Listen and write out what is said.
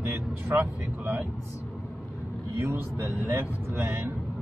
The traffic lights, use the left lane.